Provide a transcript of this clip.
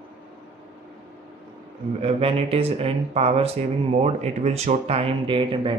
When it is in power saving mode, it will show time, date and battery.